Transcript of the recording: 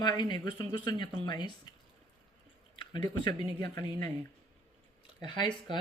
Kumain eh. Gustong gusto niya tong mais. Hindi ko siya binigyan kanina eh. Kaya hi, Scott.